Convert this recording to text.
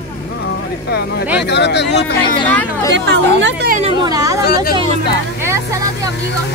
No, ahorita no se te gusta. De Paul no estoy enamorada, no estoy enamorada. Es solo de amigos.